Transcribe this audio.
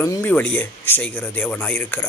நிரம்பி வழிய செய்கிற தேவனாயிருக்கிறார்.